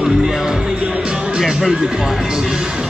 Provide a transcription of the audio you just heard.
Yeah, very good fighter. Very good.